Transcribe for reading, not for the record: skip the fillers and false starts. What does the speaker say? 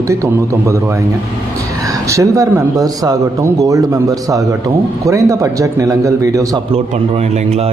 199 ரூபாய்ங்க. Silver members ஆகட்டும், gold members ஆகட்டும், குறைந்த பட்ஜெட் நிலங்கள் வீடியோஸ் அப்லோட் பண்ணுறோம் இல்லைங்களா?